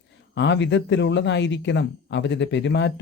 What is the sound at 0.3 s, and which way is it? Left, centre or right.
Speech, left.